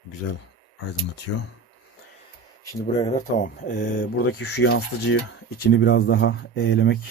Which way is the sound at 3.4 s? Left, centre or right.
Left.